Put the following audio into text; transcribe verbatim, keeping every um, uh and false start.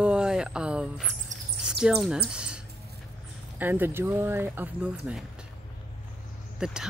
Joy of stillness and the joy of movement. The time.